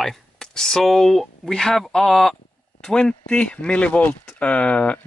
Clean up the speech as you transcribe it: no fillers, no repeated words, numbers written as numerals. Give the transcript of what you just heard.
So we have a 20 millivolt.